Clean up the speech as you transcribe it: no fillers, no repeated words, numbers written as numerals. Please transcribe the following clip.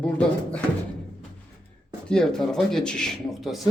Buradan diğer tarafa geçiş noktası.